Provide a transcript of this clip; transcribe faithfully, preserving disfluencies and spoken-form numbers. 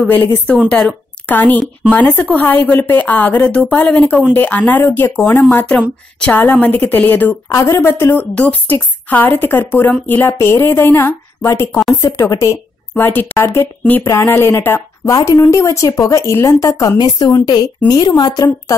వెలిగిస్తూ ఉంటారు. కానీ మనసుకు హాయిగొలిపే ఆ అగరధూపాల వెనుక ఉండే అనారోగ్య కోణం మాత్రం చాలా మందికి తెలియదు. అగరబత్తులు, ధూప్ స్టిక్స్, హారతి కర్పూరం ఇలా పేరేదైనా వాటి కాన్సెప్ట్ ఒకటే. వాటి టార్గెట్ మీ ప్రాణాలేనట. వాటి నుండి వచ్చే పొగ ఇల్లంతా కమ్మేస్తూ ఉంటే మీరు మాత్రం.